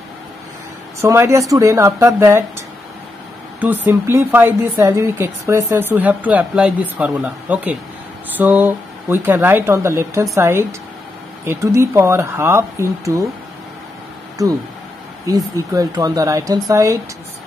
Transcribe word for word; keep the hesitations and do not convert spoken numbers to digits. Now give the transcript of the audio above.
So my dear student, after that, to simplify these algebraic expressions, we have to apply this formula. Okay, so we can write on the left hand side a to the power half into two is equal to, on the right hand side.